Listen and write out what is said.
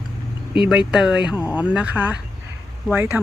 มีใบเตยหอมนะคะ ไว้ทำ